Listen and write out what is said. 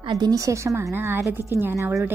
അതിനുശേഷമാണ് ആരതിക്ക് ഞാൻ അവളുടെ